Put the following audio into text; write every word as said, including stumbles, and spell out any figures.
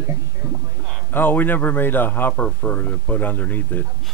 Oh, we never made a hopper for to put underneath it.